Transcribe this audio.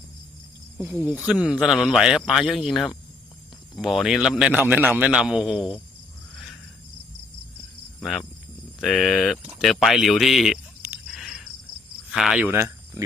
โอ้โหขึ้นสนั่นหวั่นไหวครับปลาเยอะจริงๆนะครับ บ่อนี้แนะนำแนะนำแนะนำโอ้โห นะครับ เจอปลายหลิวที่ คาอยู่นะ